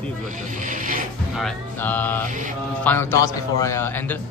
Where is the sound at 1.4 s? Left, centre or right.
Centre.